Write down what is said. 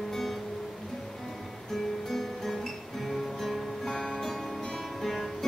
(no speech)